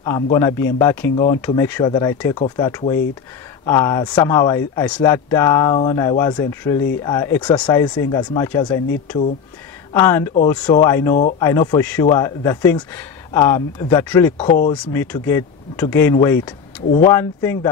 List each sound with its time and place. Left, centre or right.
0.0 s speech: centre
14.4 s speech: left
14.7 s speech: centre